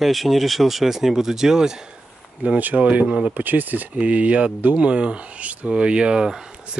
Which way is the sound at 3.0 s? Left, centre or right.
Centre.